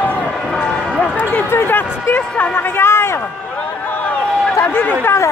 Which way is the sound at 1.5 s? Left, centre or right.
Left.